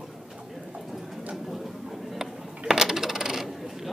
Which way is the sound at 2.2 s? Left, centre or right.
Centre.